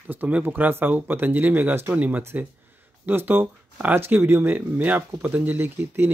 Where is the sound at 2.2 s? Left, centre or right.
Right.